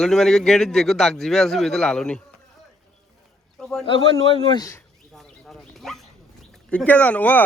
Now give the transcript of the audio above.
মানে গেড়ির দেখো দাগ জিবে আছে বেঁধে লালনি। নয় নয় ইকে জান।